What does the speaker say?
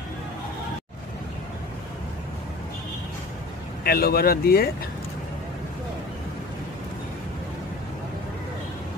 Aloe vera দিয়ে।